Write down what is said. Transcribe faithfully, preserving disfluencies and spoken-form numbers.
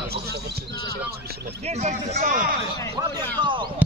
Trzeciego czy trzydzieści metrów.